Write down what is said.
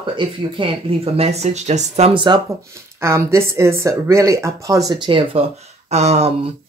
If you can't leave a message, just thumbs up. This is really a positive.